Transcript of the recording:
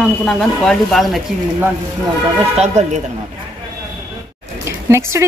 అనుకున్నాం కానీ క్వాలిటీ బాగా నచ్చింది, ఉందా అని తీసుకున్నాం కాబట్టి స్టాక్ కూడా లేదనమాట. నెక్స్ట్.